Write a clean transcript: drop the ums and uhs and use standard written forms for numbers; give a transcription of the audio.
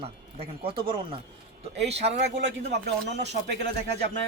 দেখেন কত বড় ওড়না। তো এই সারারাগুলো কিন্তু আপনি অন্য অন্য শপে গেলে দেখা যায় আপনার।